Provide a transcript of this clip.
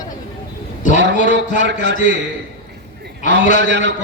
ধর্ম রক্ষার কাজে আমরা যেন।